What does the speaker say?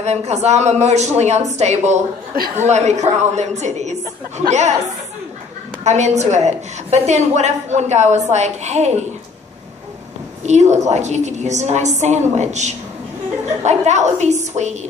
Him because I'm emotionally unstable. Let me cry on them titties. Yes, I'm into it. But then what if one guy was like, hey, you look like you could use a nice sandwich. Like, that would be sweet.